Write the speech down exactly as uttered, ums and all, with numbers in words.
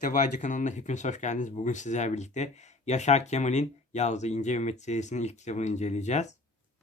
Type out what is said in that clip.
Kitabı kanalına hepiniz hoş geldiniz. Bugün sizlerle birlikte Yaşar Kemal'in yazdığı İnce Memed serisinin ilk kitabını inceleyeceğiz.